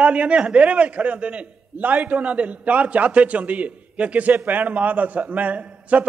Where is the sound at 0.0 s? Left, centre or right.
Right.